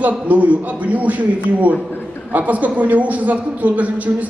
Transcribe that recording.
Вплотную, обнюхивает его. А поскольку у него уши заткнуты, он даже ничего не